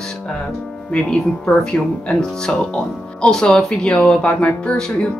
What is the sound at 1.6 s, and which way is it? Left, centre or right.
Speech, centre.